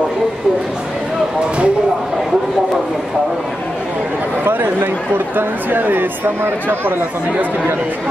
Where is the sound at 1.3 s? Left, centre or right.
Right.